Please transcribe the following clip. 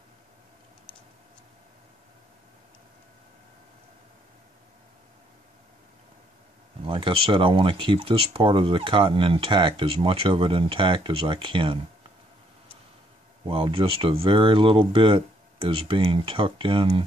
And like I said, I want to keep this part of the cotton intact, as much of it intact as I can, while just a very little bit is being tucked in.